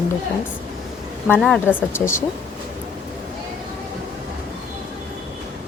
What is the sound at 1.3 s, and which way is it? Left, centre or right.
Speech, centre.